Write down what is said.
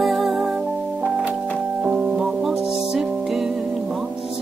もうすぐもうす。